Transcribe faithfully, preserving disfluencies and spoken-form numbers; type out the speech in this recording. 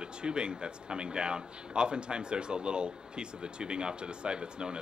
The tubing that's coming down, oftentimes there's a little piece of the tubing off to the side that's known as